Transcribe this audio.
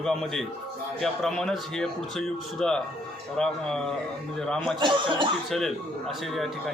युगामध्ये त्याप्रमाणेच हे पुढचं युगसुद्धा म्हणजे रामाच्या याच्यावरती चालेल असे या ठिकाणी.